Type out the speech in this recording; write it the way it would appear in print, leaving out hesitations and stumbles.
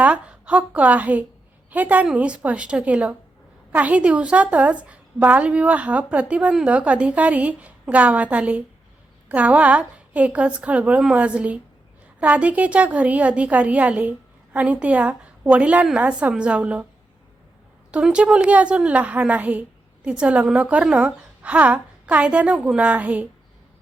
हक्क आहे, हे त्यांनी स्पष्ट केलं. काही दिवसातच बालविवाह प्रतिबंधक अधिकारी गावात आले. गावात एकच खळबळ माजली. राधिकेच्या घरी अधिकारी आले आणि त्या वडिलांना समजावलं, तुमची मुलगी अजून लहान आहे, तिचं लग्न करणं हा कायद्यानं गुन्हा आहे.